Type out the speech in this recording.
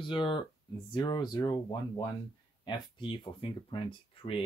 User 0011 FP for fingerprint, create.